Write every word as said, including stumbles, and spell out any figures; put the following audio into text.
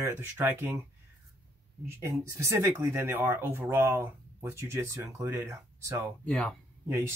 At their striking, and specifically than they are overall with jiu-jitsu included. So, Yeah. you know, you